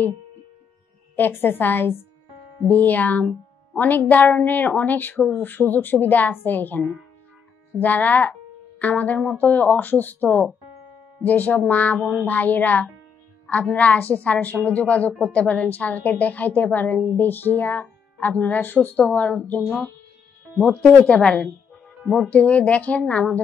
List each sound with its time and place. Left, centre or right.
1.1 s a woman's voice: left
7.8 s a woman's voice: left
12.0 s speech: centre
12.3 s a woman's voice: left
19.6 s speech: centre
20.8 s a woman's voice: centre